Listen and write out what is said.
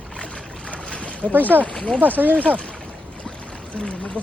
May pa isa. Lumabas. Ayun isa. Saan lumabas?